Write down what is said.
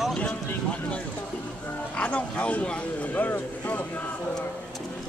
I don't know. I better call him before I.